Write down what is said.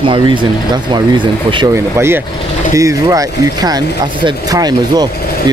My reason, that's my reason for showing it. But yeah, he's right, you can, as I said, time as well.